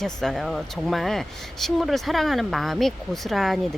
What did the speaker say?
셨어요. 정말 식물을 사랑하는 마음이 고스란히.